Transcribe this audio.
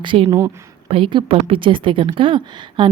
అక్షయ్ను పైకి పంపించేస్తే కనుక.